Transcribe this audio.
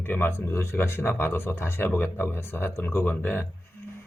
말씀드려서 제가 신화 받아서 다시 해보겠다고 해서 했던 그건데.